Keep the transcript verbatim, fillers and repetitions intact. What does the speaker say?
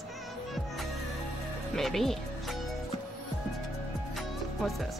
Maybe. What's this?